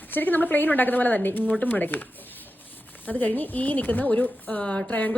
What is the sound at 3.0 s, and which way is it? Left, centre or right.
A woman's voice, left.